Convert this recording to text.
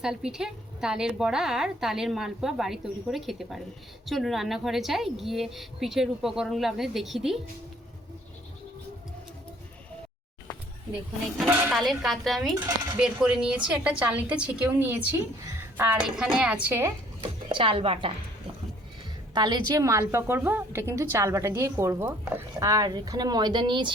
তাল পিঠে, তালের বড়া আর তালের মালপোয়া বাড়ি তৈরি করে খেতে পারবেন। চলুন রান্নাঘরে যাই, গিয়ে পিঠের উপকরণগুলো আপনাদের দেখিয়ে দিই। দেখুন, এখানে তালের কাতরা আমি বের করে নিয়েছি, একটা চালনিতে ছেঁকেও নিয়েছি। আর এখানে আছে চাল বাটা। দেখুন, তালের যে মালপোয়া করব এটা কিন্তু চাল বাটা দিয়ে করব। আর এখানে ময়দা নিয়েছি।